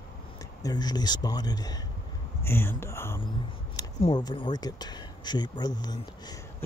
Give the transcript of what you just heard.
They're usually spotted and more of an orchid shape rather than.